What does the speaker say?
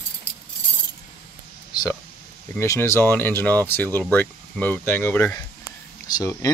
So ignition is on, engine off. See the little brake mode thing over there? So